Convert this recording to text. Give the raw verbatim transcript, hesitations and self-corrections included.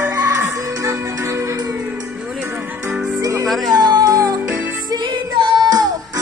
Duli dong. Sino? Sino?